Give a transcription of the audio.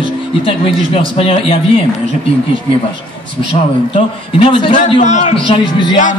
I tak będziesz miał wspaniałe. Ja wiem, że pięknie śpiewasz. Słyszałem to. I nawet w radiu u nas puszczaliśmy z Joanną.